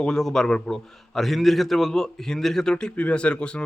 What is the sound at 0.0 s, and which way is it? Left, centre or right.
Speech, centre.